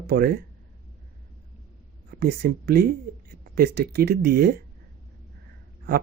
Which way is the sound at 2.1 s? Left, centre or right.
Right.